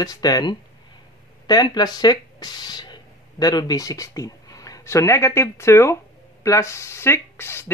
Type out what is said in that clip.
That's 10. 10 plus 6, that would be 16. So negative 2 plus 6,